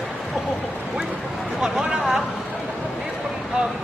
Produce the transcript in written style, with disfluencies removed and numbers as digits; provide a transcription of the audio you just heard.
โอ้โหอุ๊ยขอโทษนะครับ นี่คุณ